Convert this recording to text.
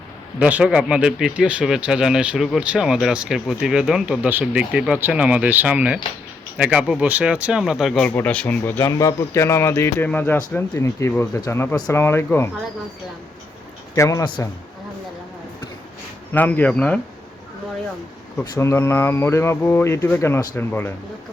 দর্শক, আপনাদের প্রীতি ও শুভেচ্ছা জানিয়ে শুরু করছে আমাদের আজকের প্রতিবেদন। তো দর্শক, দেখতেই পাচ্ছেন আমাদের সামনে এক আপু বসে আছে, আমরা তার গল্পটা শুনবো, জানবো আপু কেন আমাদের ইউটিউবের মাঝে আসলেন, তিনি কি বলতে চান। আপু আসসালামু আলাইকুম। ওয়ালাইকুম আসসালাম। কেমন আছেন? আলহামদুলিল্লাহ ভালো। নাম কি আপনার? মরিয়ম। খুব সুন্দর নাম মরিয়ম আপু। ইউটিউবে কেন আসলেন বলেন? দুঃখ।